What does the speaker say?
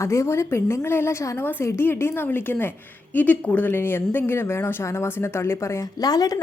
അതേപോലെ പെണ്ണുങ്ങളെല്ലാം ഷാനവാസ് എടി എടി എന്നാ വിളിക്കുന്നത്. ഇതിൽ കൂടുതൽ ഇനി എന്തെങ്കിലും വേണോ ഷാനവാസിനെ തള്ളി പറയാൻ? ലാലേട്ടൻ.